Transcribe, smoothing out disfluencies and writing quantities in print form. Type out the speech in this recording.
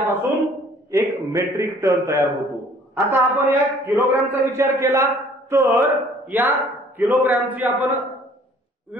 पासून एक metric ton तयार होतो. आता आपण या किलोग्रॅमचा विचार केला तर या किलोग्रॅमची आपण